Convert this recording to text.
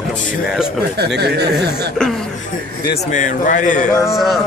Don't even ask for it, nigga. This man right here.